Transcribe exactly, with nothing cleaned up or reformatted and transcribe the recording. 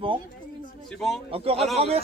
Bon. C'est bon. Encore un grand merci.